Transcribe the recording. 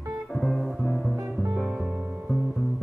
(no speech)